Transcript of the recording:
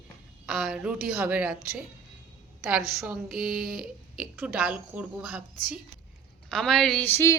আর রুটি হবে রাত্রে, তার সঙ্গে একটু ডাল করব ভাবছি। আমার ঋষি।